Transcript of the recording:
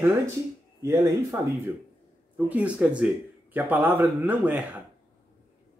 Inerrante e ela é infalível. O que isso quer dizer? Que a palavra não erra.